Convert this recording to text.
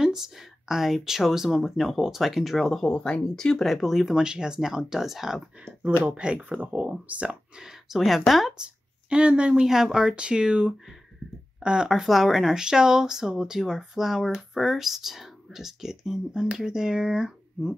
I chose the one with no hole so I can drill the hole if I need to, but I believe the one she has now does have the little peg for the hole. So we have that. And then we have our two, our flower and our shell. So we'll do our flower first. Just get in under there.